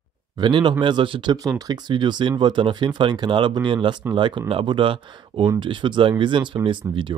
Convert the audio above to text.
Wenn ihr noch mehr solche Tipps und Tricks Videos sehen wollt, dann auf jeden Fall den Kanal abonnieren, lasst ein Like und ein Abo da und ich würde sagen, wir sehen uns beim nächsten Video.